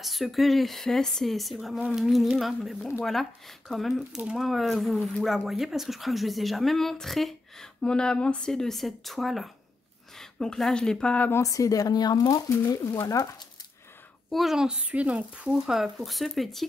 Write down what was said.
Ce que j'ai fait, c'est vraiment minime, hein, mais bon, voilà, quand même, au moins vous la voyez, parce que je crois que je vous ai jamais montré mon avancée de cette toile. Donc là, je ne l'ai pas avancée dernièrement, mais voilà où j'en suis donc pour ce petit.